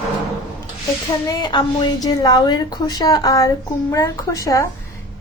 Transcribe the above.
এখানে আম্মু এই যে লাউয়ের খোসা আর কুমড়ার খোসা।